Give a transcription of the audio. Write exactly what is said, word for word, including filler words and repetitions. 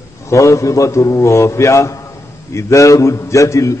خافضة رافعة. إذا رجت.